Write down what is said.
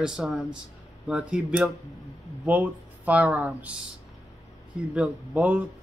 Sons, but he built both firearms. He built both.